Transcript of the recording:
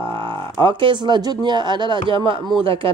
Oke, selanjutnya adalah jamak mudzakkar.